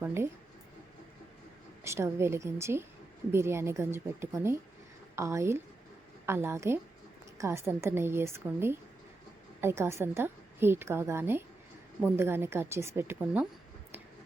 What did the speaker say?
Stove వెలిగించి బిర్యానీ గంజు పెట్టుకొని oil అలాగే కాస్తంత నెయ్యి వేసుకోండి. అది కాస్తంత హీట్ కాగానే ముందుగానే కట్ చేసి పెట్టుకున్నాం.